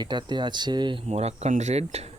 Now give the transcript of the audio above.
এটাতে আছে Moroccan red.